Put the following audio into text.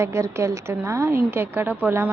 దగ్గరికి వెళ్తున్నా. ఇంకెక్కడ పొలం.